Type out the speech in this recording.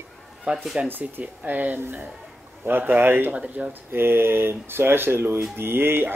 Vatican City. Waa tahay. Cabdiqaadir, jawaabta. Su-aasha la weydiiyey.